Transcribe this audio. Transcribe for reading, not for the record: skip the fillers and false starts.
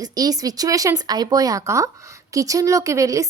ఈ సిచ్యువేషన్స్ అయిపోయాక కిచెన్లోకి వెళ్ళి.